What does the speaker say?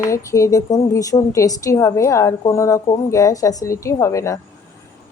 খেয়ে দেখুন, ভীষণ টেস্টি হবে আর কোনো রকম গ্যাস অ্যাসিডিটি হবে না।